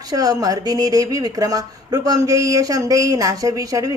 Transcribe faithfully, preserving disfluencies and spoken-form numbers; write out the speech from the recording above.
मर्दिनी देवी विक्रमा रूपं जयी यशं देई नाशवी षड्वि.